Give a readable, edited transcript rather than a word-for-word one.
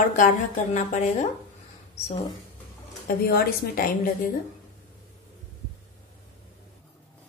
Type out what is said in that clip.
और गाढ़ा करना पड़ेगा। सो अभी और इसमें टाइम लगेगा।